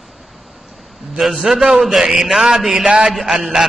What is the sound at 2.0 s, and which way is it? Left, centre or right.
Speech, right.